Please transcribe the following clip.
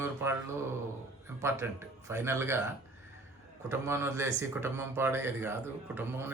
పాళ్ళు ఇంపార్టెంట్. ఫైనల్గా కుటుంబాన్ని వదిలేసి కుటుంబం పాడేది కాదు, కుటుంబం.